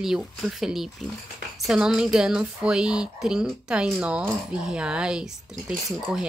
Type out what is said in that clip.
Pro Felipe. Se eu não me engano, foi R$ 39, R$ 35.